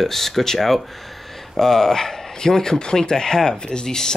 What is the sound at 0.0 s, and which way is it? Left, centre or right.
Speech, centre.